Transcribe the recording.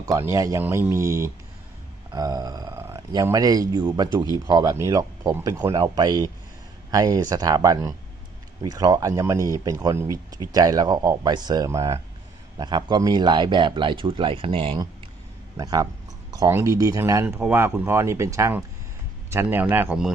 ก่อนเนี่ยยังไม่มี ยังไม่ได้อยู่บรรจุหีบห่อแบบนี้หรอกผมเป็นคนเอาไป ให้สถาบัน วิเคราะห์อัญมณีเป็นคนวิจัยแล้วก็ออกใบ cer มานะครับก็มีหลายแบบหลายชุดหลายแขนง นะครับของดีๆทั้งนั้นเพราะว่าคุณพ่อนี่เป็นช่าง ชั้นแนวหน้าของเมือง